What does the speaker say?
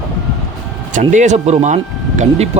சண்டேச பெருமான் கண்டிப்பாக.